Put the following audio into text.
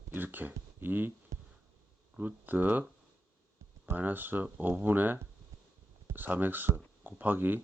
이렇게 2 루트 마이너스 5분의 3x 곱하기.